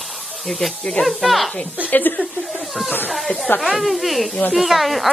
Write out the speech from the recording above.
You're good. You're good. It's suction. You want the suction?